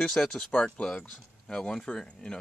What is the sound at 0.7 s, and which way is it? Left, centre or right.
Speech, centre.